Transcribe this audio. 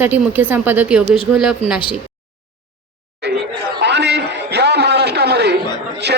मुख्य संपादक योगेश घोलप, नाशिक. आणि या महाराष्ट्रामध्ये.